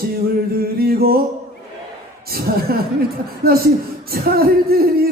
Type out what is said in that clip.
집을 드리고 차를 다시 차를 드리고.